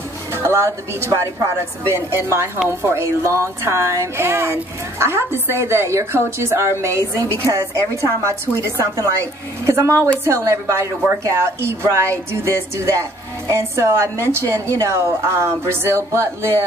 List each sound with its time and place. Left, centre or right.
0.3 s a woman's voice: right